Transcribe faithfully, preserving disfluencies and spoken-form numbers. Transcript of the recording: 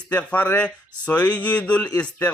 ইস্তেগফারে সৈয়দুল।